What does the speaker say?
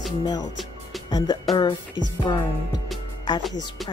Melt and the earth is burned at his presence.